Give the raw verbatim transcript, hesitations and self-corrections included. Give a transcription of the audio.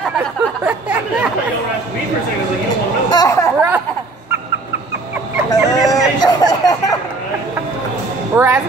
I thought y'all were asking me for a second. I was like, you don't want to know. We're asking.